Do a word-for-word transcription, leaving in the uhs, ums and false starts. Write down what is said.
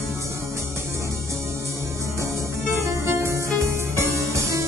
(no speech)